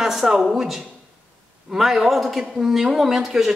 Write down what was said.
Saúde maior do que em nenhum momento que eu já